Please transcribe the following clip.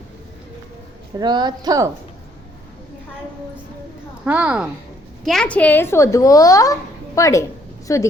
રથ. હા, ક્યાં છે એ શોધવો પડે. શોધી.